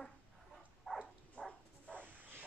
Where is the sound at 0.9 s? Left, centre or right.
Centre.